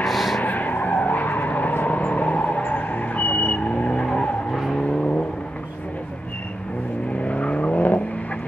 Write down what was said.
(no speech)